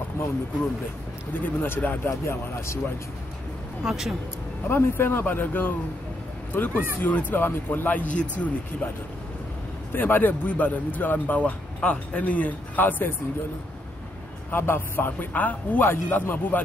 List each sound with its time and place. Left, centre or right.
1.4 s a man's voice: left
3.8 s speech: centre
4.6 s a man's voice: left
9.9 s speech: left
14.5 s a man's voice: left